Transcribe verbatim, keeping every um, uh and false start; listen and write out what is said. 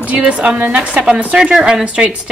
Do this on the next step on the serger or on the straight stitch.